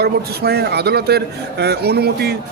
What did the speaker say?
পরবর্তী সময়ে আদালতের অনুমতি।